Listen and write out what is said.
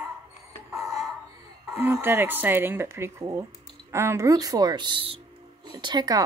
Not that exciting, but pretty cool. Brute Force. The Tech.